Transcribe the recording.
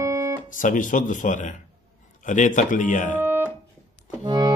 सभी शुद्ध स्वर हैं। रे तक लिया है।